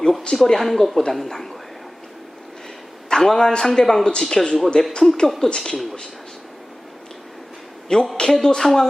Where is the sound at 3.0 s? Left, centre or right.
Centre.